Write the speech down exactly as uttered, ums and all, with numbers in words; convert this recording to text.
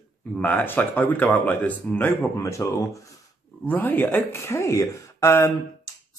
Match. Like, I would go out like this, no problem at all. Right, okay. Um,